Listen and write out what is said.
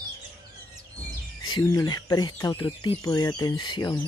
Si uno les presta otro tipo de atención.